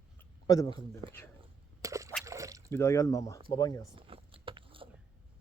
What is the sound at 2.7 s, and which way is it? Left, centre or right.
Speech, centre.